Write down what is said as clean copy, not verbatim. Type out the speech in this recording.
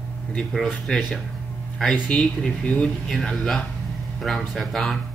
The prostration. I seek refuge in Allah from Satan.